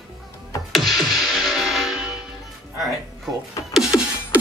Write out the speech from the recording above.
All right, cool.